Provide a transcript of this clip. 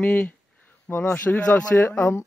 می مولانا شریف صاحب سے ہم۔